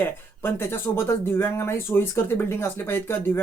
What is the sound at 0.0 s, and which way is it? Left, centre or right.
Speech, left.